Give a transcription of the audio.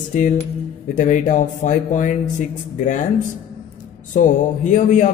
Steel with a weight of 5.6 grams. So here we are.